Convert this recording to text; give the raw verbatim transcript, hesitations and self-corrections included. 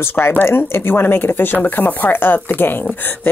Subscribe button if you want to make it official and become a part of the gang.